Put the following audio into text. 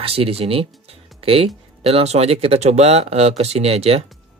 Kasih di sini. Oke, dan langsung aja kita coba ke sini aja.